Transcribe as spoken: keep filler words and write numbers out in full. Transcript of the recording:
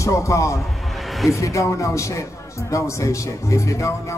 Show called If You Don't Know Shit, Don't Say Shit. If you don't know.